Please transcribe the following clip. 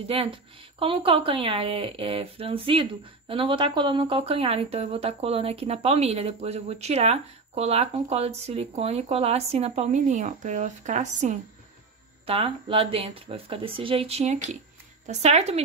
Dentro. Como o calcanhar é franzido, eu não vou estar colando no calcanhar, então eu vou estar colando aqui na palmilha. Depois eu vou tirar, colar com cola de silicone e colar assim na palmilhinha, ó, pra ela ficar assim, tá? Lá dentro, vai ficar desse jeitinho aqui, tá certo, meninas?